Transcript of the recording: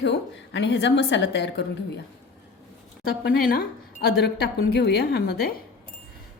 ठेवू आणि ह्याचा मसाला तयार करून घेऊया. आता आपण आहे ना अद्रक टाकून घेऊया ह्यामध्ये.